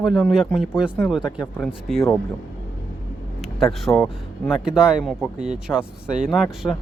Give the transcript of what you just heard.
Ну, як мені пояснили, так я в принципі і роблю. Так що накидаємо, поки є час, все інакше.